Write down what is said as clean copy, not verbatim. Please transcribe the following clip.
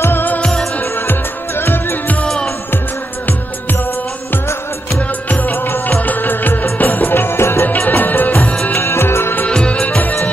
तेरी आंखें या मैं के प्याले।